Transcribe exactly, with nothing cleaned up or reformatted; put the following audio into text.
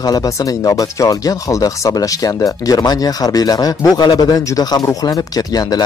G'alabasini inobatga olgan holda hisoblashgandi. Germaniya harbiylari bu g'alabadan juda ham ruhlanib ketgandilar.